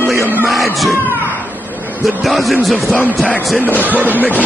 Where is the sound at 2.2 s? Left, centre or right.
Centre.